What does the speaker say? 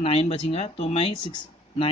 9 बचेगा, तो मैं 6 9।